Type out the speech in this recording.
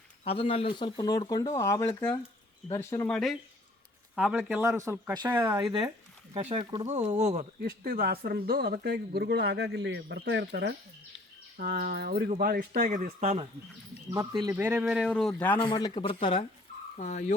ಅದನ್ನು ಅಲ್ಲಿ ಒಂದು ಸ್ವಲ್ಪ ನೋಡಿಕೊಂಡು ಆ ಬಳಿಕ ದರ್ಶನ ಮಾಡಿ, ಆ ಬಳಿಕ ಎಲ್ಲರೂ ಸ್ವಲ್ಪ ಕಷಾಯ ಇದೆ, ಕಷಾಯ ಕುಡಿದು ಹೋಗೋದು. ಇಷ್ಟು ಇದು ಆಶ್ರಮದ್ದು. ಅದಕ್ಕಾಗಿ ಗುರುಗಳು ಆಗಾಗ ಇಲ್ಲಿ ಬರ್ತಾ ಇರ್ತಾರೆ. ಅವರಿಗೂ ಭಾಳ ಇಷ್ಟ ಆಗಿದೆ ಈ ಸ್ಥಾನ. ಮತ್ತು ಇಲ್ಲಿ ಬೇರೆ ಬೇರೆಯವರು ಧ್ಯಾನ ಮಾಡಲಿಕ್ಕೆ ಬರ್ತಾರೆ.